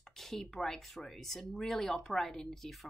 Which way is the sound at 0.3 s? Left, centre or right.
Centre.